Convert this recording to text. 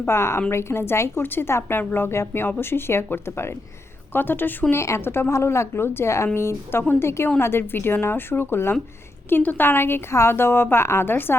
বা আমরা এখানে যাই করছি তা আপনার ব্লগে আপনি অবশ্যই শেয়ার করতে পারেন। কথাটা শুনে এতটা ভালো লাগলো যে আমি তখন থেকে ওনাদের ভিডিও নেওয়া শুরু করলাম। কিন্তু তার আগে খাওয়া দাওয়া বা আদার্স।